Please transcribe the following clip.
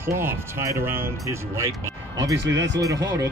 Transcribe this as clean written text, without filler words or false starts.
Cloth tied around his right body. Obviously, that's a little harder.